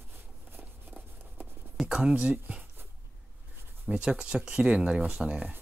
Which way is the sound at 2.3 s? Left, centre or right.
Right.